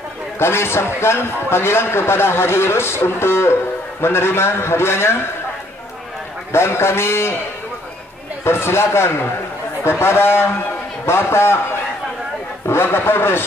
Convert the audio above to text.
Kami sampaikan panggilan kepada Haji Irus untuk menerima hadiahnya, dan kami persilakan kepada Bapak Wakapolres.